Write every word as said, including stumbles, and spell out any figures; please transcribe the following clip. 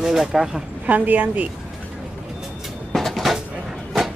La caja. Handy Andy.